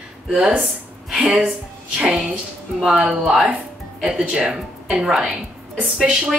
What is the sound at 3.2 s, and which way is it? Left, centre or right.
Speech, centre.